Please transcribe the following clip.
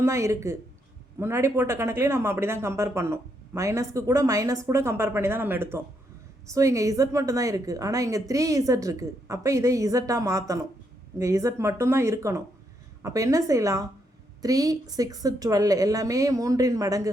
தான் இருக்குது. முன்னாடி போட்ட கணக்குலேயே நம்ம அப்படி தான் கம்பேர் பண்ணோம். மைனஸ்க்கு கூட மைனஸ் கூட கம்பேர் பண்ணி தான் நம்ம எடுத்தோம். ஸோ இங்கே இசட் மட்டும் தான் இருக்குது. ஆனால் இங்கே 3 இசட் இருக்குது. அப்போ இதை இசட்டாக மாற்றணும். இங்கே இசட் மட்டும்தான் இருக்கணும். அப்போ என்ன செய்யலாம்? 3, 6, 12 எல்லாமே மூன்றின் மடங்கு.